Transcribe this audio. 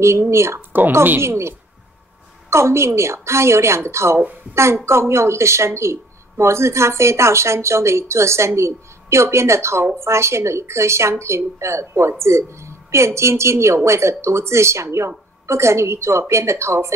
鸟，共命鸟。共命鸟，它有两个头，但共用一个身体。某日，它飞到山中的一座森林，右边的头发现了一颗香甜的果子，便津津有味的独自享用，不肯与左边的头分。